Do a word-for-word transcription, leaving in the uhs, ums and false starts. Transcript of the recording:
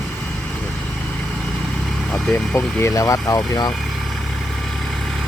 เอาเต็มพงเกแล้ววัดเอาพี่น้อง